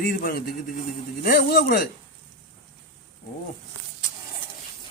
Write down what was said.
எரியுது பாருங்க, திக்கு திக்கு திக்கு திக்குன்னு. ஊதக்கூடாது. ஓ.